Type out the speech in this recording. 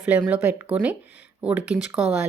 ఫ్లేమ్లో పెట్టుకుని ఉడికించుకోవాలి.